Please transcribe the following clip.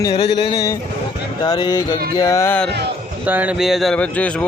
હરજ લઈને તારીખ 11/3/2025.